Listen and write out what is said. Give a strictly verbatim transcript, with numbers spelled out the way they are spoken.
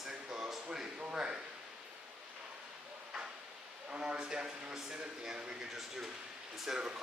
Sit close. Woody, go right. Don't always have to do a sit at the end. We could just do, instead of a